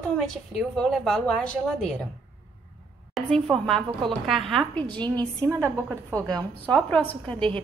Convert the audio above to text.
Totalmente frio, vou levá-lo à geladeira. Para desenformar, vou colocar rapidinho em cima da boca do fogão, só para o açúcar derreter.